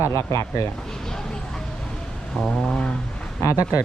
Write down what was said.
หลักๆเลยอ่ะ เยอะแยะเลยค่ะ อ๋อถ้าเกิด